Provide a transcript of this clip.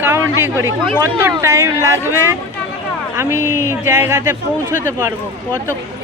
Counting করি কত time লাগবে আমি জায়গাতে পৌঁছতে পারবো, কত।